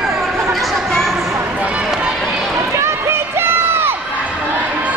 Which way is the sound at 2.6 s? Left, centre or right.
Right.